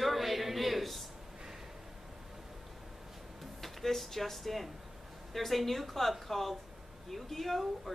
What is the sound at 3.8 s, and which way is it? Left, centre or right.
A woman's voice, centre.